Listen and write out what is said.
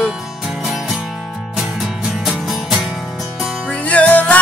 Realize.